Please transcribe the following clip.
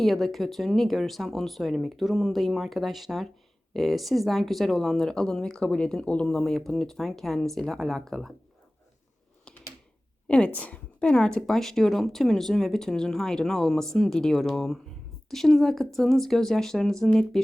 Ya da kötü ne görürsem onu söylemek durumundayım arkadaşlar. Sizler güzel olanları alın ve kabul edin, olumlama yapın lütfen kendiniz ile alakalı. Evet, ben artık başlıyorum. Tümünüzün ve bütününüzün hayrına olmasını diliyorum. Dışınıza akıttığınız gözyaşlarınızı net bir